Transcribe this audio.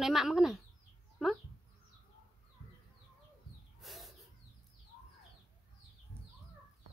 Anai mă mơ̆ kơ anai. Mă.